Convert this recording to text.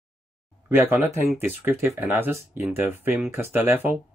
We are conducting descriptive analysis in the film cluster level.